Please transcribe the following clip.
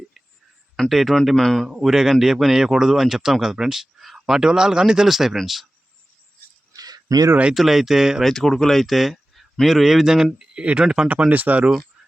అంటే ఎటువంటి మనం యూరియా కానీ డిఏపి కానీ వేయకూడదు అని చెప్తాం కదా ఫ్రెండ్స్. వాటి వల్ల వాళ్ళకి అన్నీ తెలుస్తాయి ఫ్రెండ్స్. మీరు రైతులైతే, రైతు కొడుకులైతే మీరు ఏ విధంగా ఎటువంటి పంట పండిస్తారు?